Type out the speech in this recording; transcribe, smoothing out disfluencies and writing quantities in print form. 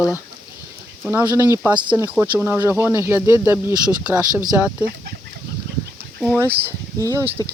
Вона вже нині пасться не хоче, вона вже гони глядить, де б їй щось краще взяти. Ось. І є ось такі.